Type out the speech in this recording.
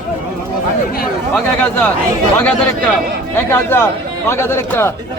পাকা 1000, পাকা 1000 একটা, 1000, পাকা 1000 একটা।